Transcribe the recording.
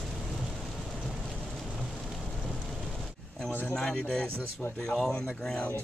And within 90 days, this will be all in the ground.